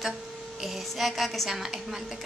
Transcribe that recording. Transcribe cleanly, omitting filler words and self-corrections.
Es este de acá que se llama esmalte.